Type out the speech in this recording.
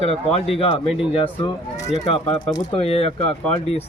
ఇక్కడ క్వాలిటీగా మెయింటైన్ చేస్తూ ఈ యొక్క ప్రభుత్వం ఏ యొక్క క్వాలిటీ.